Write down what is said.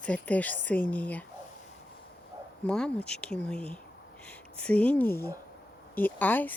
Це теж цинія. Мамочки мої, цинії і айстри.